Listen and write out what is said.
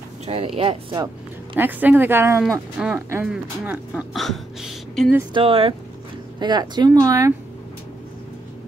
Tried it yet. So next thing I got in the store, I got two more.